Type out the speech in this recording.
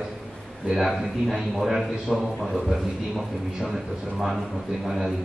De la Argentina inmoral que somos cuando permitimos que millones de nuestros hermanos no tengan la dignidad.